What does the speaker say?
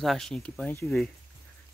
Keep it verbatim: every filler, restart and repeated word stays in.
Rachinhos aqui pra gente ver.